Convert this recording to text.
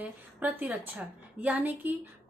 प्रतिरक्षा यानी कि।